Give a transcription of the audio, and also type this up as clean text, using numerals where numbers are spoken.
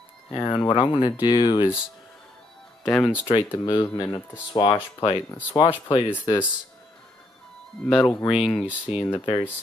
And what I'm going to do is demonstrate the movement of the swashplate. The swashplate is this metal ring you see in the very